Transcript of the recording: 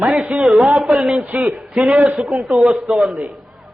మనిషిని లోపలి నుంచి తినేసుకుంటూ వస్తోంది.